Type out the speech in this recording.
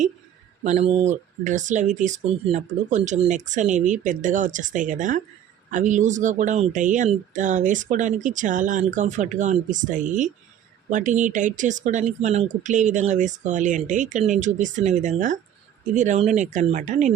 మనము డ్రెస్సులు అవి తీసుకుంటున్నప్పుడు కొంచెం నెక్స్ అనేవి పెద్దగా వచ్చేస్తాయి కదా, అవి లూజ్గా కూడా ఉంటాయి. అంత వేసుకోవడానికి చాలా అన్కంఫర్ట్గా అనిపిస్తాయి. వాటిని టైట్ చేసుకోవడానికి మనం కుట్లు ఏ విధంగా వేసుకోవాలి అంటే ఇక్కడ నేను చూపిస్తున్న విధంగా ఇది రౌండ్ నెక్ అనమాట. నేను.